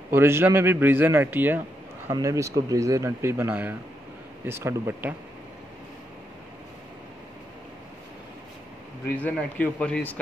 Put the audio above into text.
Original में भी ब्रीज़े net ही है, हमने भी इसको ब्रीज़े नेट पे ही बनाया है। इसका दुपट्टा ब्रीज़े नेट के ऊपर ही इसका।